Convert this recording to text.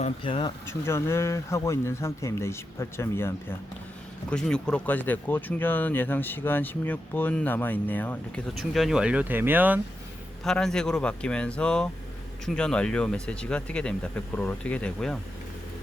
A 충전을 하고 있는 상태입니다. 28.2A 96%까지 됐고 충전 예상 시간 16분 남아 있네요. 이렇게 해서 충전이 완료되면 파란색으로 바뀌면서 충전 완료 메시지가 뜨게 됩니다. 100%로 뜨게 되고요.